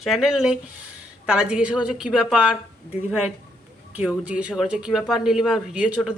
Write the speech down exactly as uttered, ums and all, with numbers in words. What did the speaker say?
Channel নেই। তারা জিজ্ঞাসা করেছে কী ব্যাপার দিদিভাই, কেউ জিজ্ঞাসা করেছে কী ব্যাপার নীলিমা ভিডিও ছোটো।